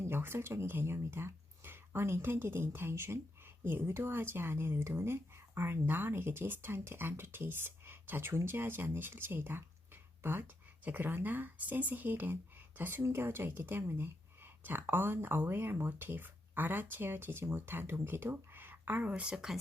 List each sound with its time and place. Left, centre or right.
0.1 s speech: right
13.0 s speech: right
13.2 s speech: right; by 19.5 s centre